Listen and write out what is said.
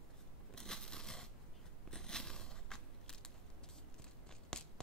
(no speech)